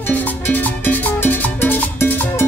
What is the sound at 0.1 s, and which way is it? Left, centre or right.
Music, left.